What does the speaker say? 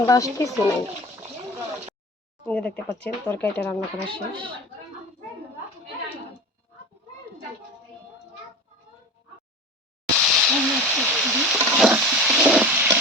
বাস কিছু নাই। এই দেখতে পাচ্ছেন তরকারিটা রান্না করা শেষ।